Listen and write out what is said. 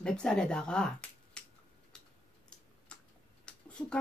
맵쌀에다가 쑥.